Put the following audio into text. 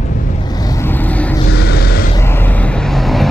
(no speech)